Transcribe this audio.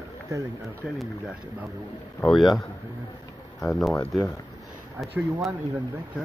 Telling you that about the Oh yeah? I had no idea. I show you one even better.